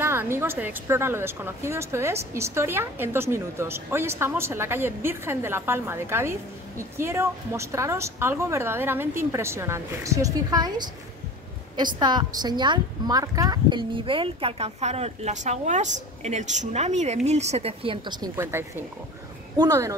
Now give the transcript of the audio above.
Hola amigos de Explora lo Desconocido, esto es Historia en 2 minutos. Hoy estamos en la calle Virgen de la Palma de Cádiz y quiero mostraros algo verdaderamente impresionante. Si os fijáis, esta señal marca el nivel que alcanzaron las aguas en el tsunami de 1755. 1 de